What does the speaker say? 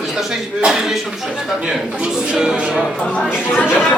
366, tak? Nie, plus.